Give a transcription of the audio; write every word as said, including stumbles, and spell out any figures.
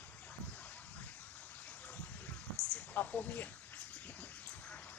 Ako here.